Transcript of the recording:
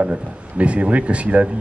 Mais c'est vrai que si la vie